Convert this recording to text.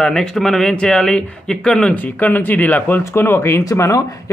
Next మనం ఏం చేయాలి, ఇక్కడ నుంచి ఇది ఇలా కొలుచుకొని 1 ఇంచు మనం.